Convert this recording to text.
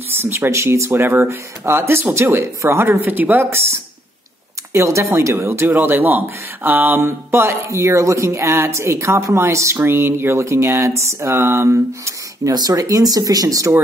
Some spreadsheets, whatever. This will do it. For 150 bucks, it'll definitely do it. It'll do it all day long. But you're looking at a compromised screen. You're looking at, sort of insufficient storage.